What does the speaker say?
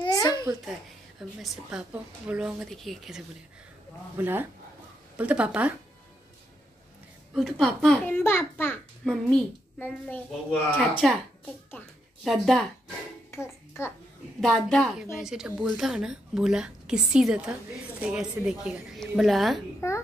सब बोलता है। अब मैं से पापा को बुलवाऊंगा, देखिए कैसे बोलेगा। बोला, बोलता पापा, बोलता पापा, पापा, मम्मी, मम्मी, चाचा, दादा, दादा। मैं ऐसे जब बोलता हूँ ना, बोला किसी देता तो कैसे देखिएगा, बोला।